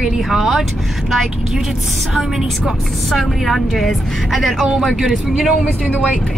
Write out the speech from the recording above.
Really hard. Like, you did so many squats, so many lunges, and then oh my goodness, when you're almost doing the weight